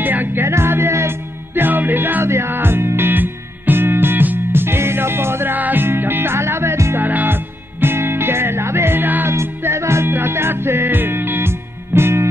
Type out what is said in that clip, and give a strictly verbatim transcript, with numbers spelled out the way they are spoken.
Que nadie te obliga a odiar. Y no podrás, ya hasta lamentarás que la vida te maltrate así.